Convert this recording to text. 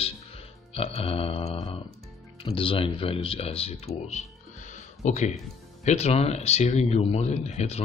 Design values as it was. Okay, hit run, saving your model, hit run.